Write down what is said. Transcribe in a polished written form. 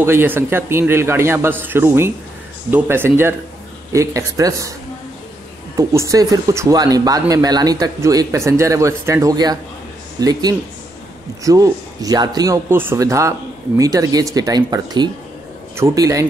गई है संख्या। 3 रेलगाड़ियां बस शुरू हुई, 2 पैसेंजर, 1 एक्सप्रेस, तो उससे फिर कुछ हुआ नहीं। बाद में मैलानी तक जो एक पैसेंजर है वो एक्सटेंड हो गया, लेकिन जो यात्रियों को सुविधा मीटर गेज के टाइम पर थी, छोटी लाइन।